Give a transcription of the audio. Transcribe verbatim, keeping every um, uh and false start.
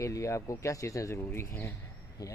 के लिए आपको क्या चीज़ें ज़रूरी हैं।